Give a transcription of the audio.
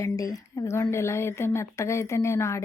అండి. ఇదిగోండి, ఇలా అయితే మెత్తగా అయితే నేను.